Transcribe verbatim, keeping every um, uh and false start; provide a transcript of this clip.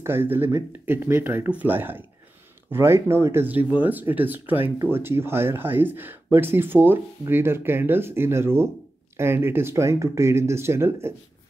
Sky is the limit, it may try to fly high. Right now it is reversed, it is trying to achieve higher highs, but see four greener candles in a row, and it is trying to trade in this channel.